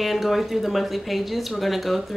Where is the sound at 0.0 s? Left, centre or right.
Centre.